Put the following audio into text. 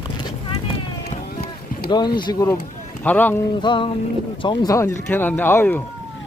이런 식으로 발왕산 정상은 이렇게 해놨네. 아유.